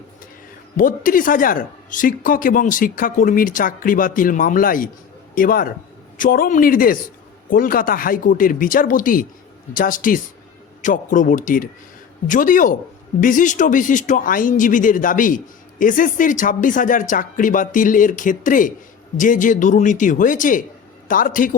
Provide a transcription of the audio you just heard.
32,000 শিক্ষক এবং শিক্ষাকর্মীর চাকরি বাতিল মামলায় এবার চরম নির্দেশ কলকাতা হাইকোর্টের বিচারপতি জাস্টিস চক্রবর্তীর। যদিও বিশিষ্ট বিশিষ্ট আইনজীবীদের দাবি, এসএসসির 26,000 চাকরি বাতিলের ক্ষেত্রে যে যে দুর্নীতি হয়েছে তার থেকে।